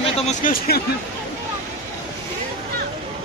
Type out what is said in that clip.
मैं तो मुश्किल से।